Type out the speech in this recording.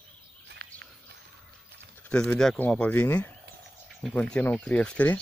Puteți vedea cum apa vine în continuă creștere.